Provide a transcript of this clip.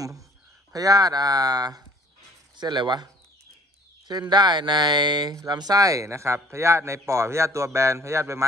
พยาธิ เส้นอะไรวะ เส้นได้ใน ลำไส้นะครับพยาธิในปอดพยาธิตัวแบนพยาธิใบไม้